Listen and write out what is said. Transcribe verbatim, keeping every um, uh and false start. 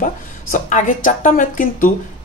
So আগের চারটা math কিন্তু।